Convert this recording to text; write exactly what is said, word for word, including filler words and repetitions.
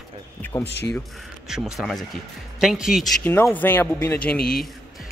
De combustível. Deixa eu mostrar mais aqui. Tem kit que não vem a bobina de M I.